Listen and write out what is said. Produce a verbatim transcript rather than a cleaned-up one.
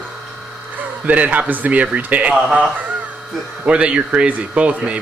That it happens to me every day. Uh-huh. Or that you're crazy. Both, maybe.